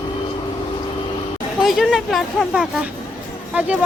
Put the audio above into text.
ওই জন্য প্ল্যাটফর্ম ফাঁকা আজকে।